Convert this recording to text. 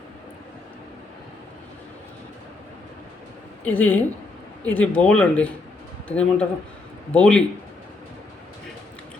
ఇది బౌల్ అండి. దీన్ని ఏమంటారు, బౌలి.